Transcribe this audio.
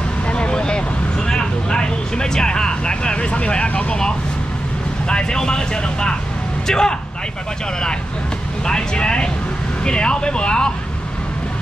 咱来无黑。顺啊，来有想欲食的哈，来过来买啥物货啊？共我讲哦。来，这我买个招200，接啊！来100块招落来，来一个，一个哦，买无啊？